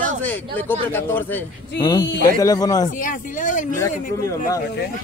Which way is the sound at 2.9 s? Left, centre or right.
Left.